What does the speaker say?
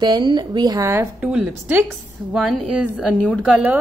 Then we have two lipsticks. One is a nude color.